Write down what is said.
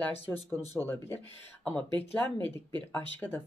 Söz konusu olabilir. Ama beklenmedik bir aşka da